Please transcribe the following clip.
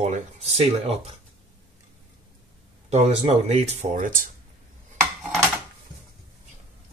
It, seal it up. Though there's no need for it.